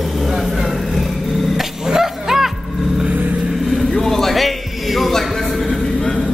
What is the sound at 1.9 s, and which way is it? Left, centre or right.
Music, centre.